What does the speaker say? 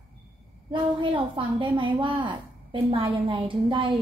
เล่าให้เราฟังได้ไหมว่าเป็นมายังไงถึงได้